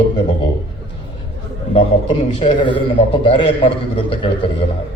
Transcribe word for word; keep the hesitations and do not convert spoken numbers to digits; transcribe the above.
ಮಗು. ನಮ್ಮ ಅಪ್ಪನ ವಿಷಯ ಹೇಳಿದ್ರೆ, ನಮ್ಮ ಅಪ್ಪ ಬೇರೆ ಏನ್ ಮಾಡ್ತಿದ್ರು ಅಂತ ಕೇಳ್ತಾರೆ ಜನ.